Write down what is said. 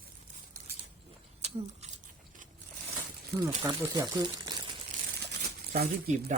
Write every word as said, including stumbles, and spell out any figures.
อืมกัดบ่แซ่บคือ สามสิบกีบ